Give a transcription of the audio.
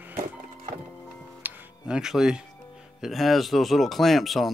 Actually, it has those little clamps on